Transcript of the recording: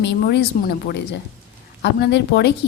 Memories মনে পড়ে যায়। আপনাদের পড়ে কি?